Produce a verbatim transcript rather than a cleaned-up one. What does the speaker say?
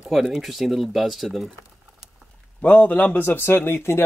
Quite an interesting little buzz to them. Well, the numbers have certainly thinned out.